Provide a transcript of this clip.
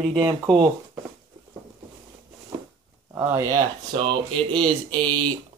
Pretty damn cool. Oh yeah, so it is a